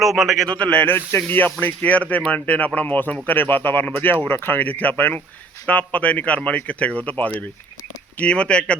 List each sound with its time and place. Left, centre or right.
0.0 s a man's voice: centre
0.5 s speech: centre